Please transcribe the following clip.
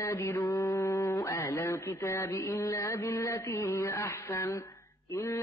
تجادلوا أهل الكتاب إلا بالتي هي أحسن.